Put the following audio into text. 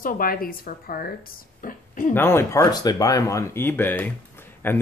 Still buy these for parts. Not only parts, they buy them on eBay. And